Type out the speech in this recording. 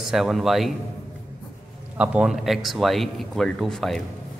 7y upon xy equal to 5।